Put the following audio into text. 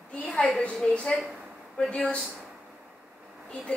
Dehydrogenation produce ethylene.